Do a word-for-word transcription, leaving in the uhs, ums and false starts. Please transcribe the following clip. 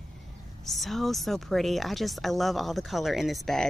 So, so pretty. I just, I love all the color in this bed.